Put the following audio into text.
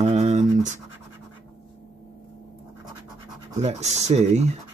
And let's see.